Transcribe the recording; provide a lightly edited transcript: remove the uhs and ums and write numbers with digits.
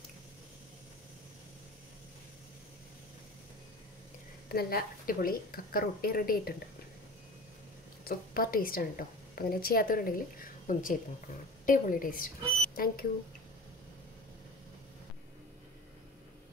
നല്ല അടിപൊളി കക്ക റൊട്ടി റെഡി ആയിട്ടുണ്ട്. സൂപ്പർ ടേസ്റ്റാണ് കേട്ടോ. അപ്പം അങ്ങനെ ചെയ്യാത്തവരുണ്ടെങ്കിൽ ഒന്ന് ചെയ്ത് നോക്കണം, അടിപൊളി taste. Thank you.